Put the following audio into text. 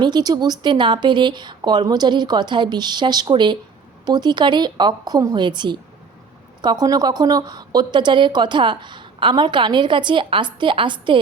আমি কিছু বুঝতে না পেরে কর্মচারীর কথায় বিশ্বাস করে প্রতিকারে অক্ষম হয়েছি। কখনো কখনো অত্যাচারের কথা আমার কানের কাছে আসতে আসতে।